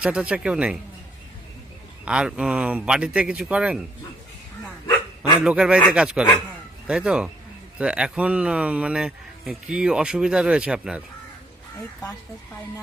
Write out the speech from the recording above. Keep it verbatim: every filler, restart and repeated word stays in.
বাচ্চা টাচ্চা কেউ নেই? আর উম, বাড়িতে কিছু করেন? না। মানে লোকের বাড়িতে কাজ করেন, তাই তো? তো এখন উম, মানে কি অসুবিধা রয়েছে আপনার? এই কাজ টাজ পাই না।